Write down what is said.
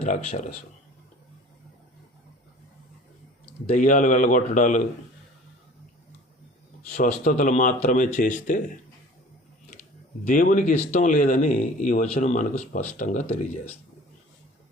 ద్రాక్షారసం. దయ్యాలు వెళ్ళగొట్టడాలు, స్వస్థతలు మాత్రమే చేస్తే దేవునికి ఇష్టం లేదని ఈ వచనం మనకు స్పష్టంగా తెలియజేస్తుంది.